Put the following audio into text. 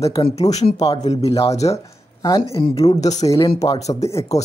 The conclusion part will be larger and include the salient parts of the echo.